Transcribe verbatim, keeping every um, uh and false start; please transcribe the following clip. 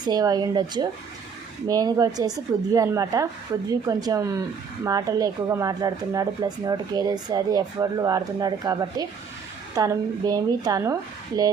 Save అయ్యి ఉండొచ్చు. మెయిన్గా వచ్చేసి పృథ్వీ అనమాట. పృథ్వీ కొంచెం మాటలు ఎక్కువగా మాట్లాడుతున్నాడు, ప్లస్ నోటికి ఏదైతే అది ఎఫ్ వర్డ్లు వాడుతున్నాడు కాబట్టి తను మేబీ తను.